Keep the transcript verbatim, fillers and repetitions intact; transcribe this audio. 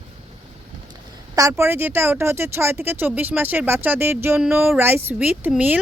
তারপরে যেটা, ওটা হচ্ছে ছয় থেকে চব্বিশ মাসের বাচ্চাদের জন্য rice with milk.